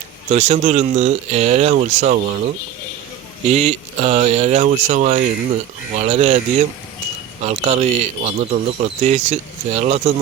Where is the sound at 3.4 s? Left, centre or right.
Right.